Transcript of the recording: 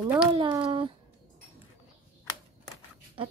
Tinola. At